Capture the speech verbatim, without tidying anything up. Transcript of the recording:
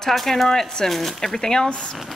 Taco nights and everything else.